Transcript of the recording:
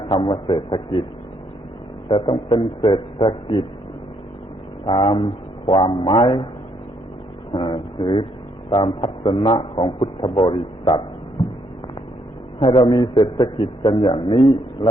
คำว่าเศรษฐกิจ แต่ต้องเป็นเศรษฐกิจ ตามความหมาย หรือตามทัศนะของพุทธบริษัท ให้เรามีเศรษฐกิจกันอย่างนี้